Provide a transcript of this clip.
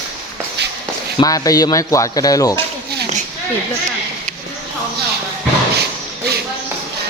มาไปยืมไม้กวาดก็ได้ลูก หีบเลือกตั้ง